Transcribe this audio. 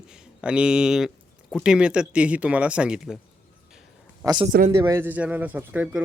आणि कुठे मिळतात तेही तुम्हाला सांगितलं. असंच रंदे बायाच्या चॅनलला सबस्क्राईब करून.